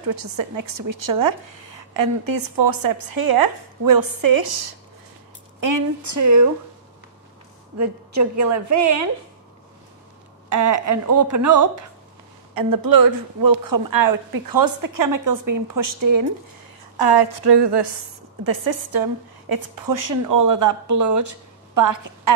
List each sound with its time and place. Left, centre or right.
0.0 s a woman's voice: right
5.6 s a woman's voice: right
7.7 s a woman's voice: right
10.5 s a woman's voice: right
12.5 s a woman's voice: right
16.9 s a woman's voice: right
18.4 s a woman's voice: right